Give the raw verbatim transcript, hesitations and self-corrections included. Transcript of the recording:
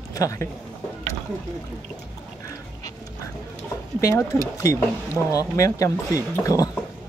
ตาย แมวถูกถิ่มบอแมวจำศีลก็